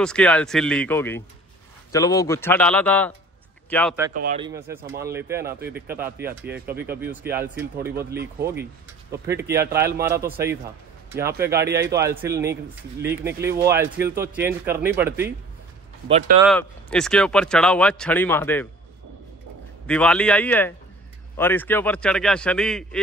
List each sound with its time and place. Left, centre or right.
0.0 s speech: centre
4.1 s a man's voice: centre
4.6 s speech: centre
5.5 s a man's voice: right
5.9 s speech: centre
6.1 s a man's voice: right
7.3 s speech: centre
8.4 s a man's voice: right
9.3 s speech: centre
16.4 s speech: centre
19.9 s speech: centre